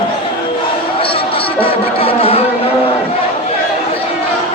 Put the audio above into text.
অসংখ্য।